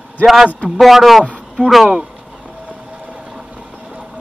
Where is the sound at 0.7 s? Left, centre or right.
Centre.